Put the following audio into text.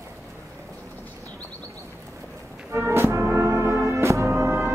(no speech)